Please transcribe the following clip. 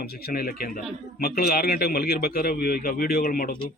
ನಮ್ಮ ಶಿಕ್ಷಣ ಇಲಾಖೆಯಿಂದ ಮಕ್ಳಿಗೆ 6 ಗಂಟೆಗೆ ಮಲಗಿರ್ಬೇಕಾದ್ರೆ ಈಗ ವಿಡಿಯೋಗಳು ಮಾಡೋದು.